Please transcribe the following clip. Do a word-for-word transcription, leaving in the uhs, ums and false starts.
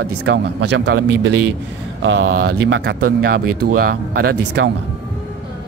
Diskaun ah? Macam kalau kami beli uh, lima carton kah begitu ah, ada diskaun ah?